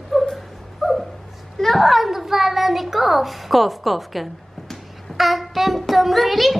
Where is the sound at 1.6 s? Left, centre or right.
Centre.